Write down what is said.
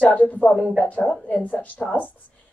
Started performing better in such tasks.